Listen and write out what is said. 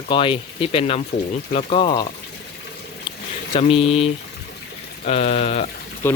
กอยที่เป็นนำฝูงแล้วก็ จะมี ตัว